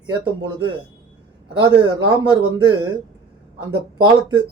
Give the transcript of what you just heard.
ஏற்றும் பொழுது, அதாவது ராமர் வந்து அந்த பாலத்து.